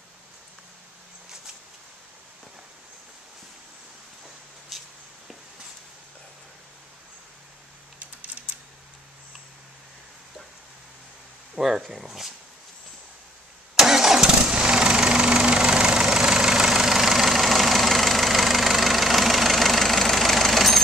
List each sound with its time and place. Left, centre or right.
4.7 s a sound: centre
11.5 s speech: centre
13.7 s vehicle: centre
14.5 s engine: right; by 20.8 s centre